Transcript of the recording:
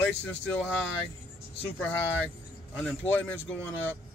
Inflation's still high, super high. Unemployment's going up.